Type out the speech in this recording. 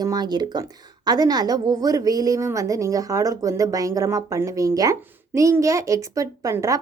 அதிகமாக இருக்கும். அதனால் ஒவ்வொரு வேலையும் வந்து நீங்கள் ஹார்ட் ஒர்க் வந்து பயங்கரமாக பண்ணுவீங்க. நீங்கள் எக்ஸ்பெக்ட் பண்ணுற